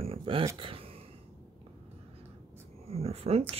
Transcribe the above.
In the back, in the front.